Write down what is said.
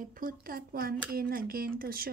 Put that one in again to show.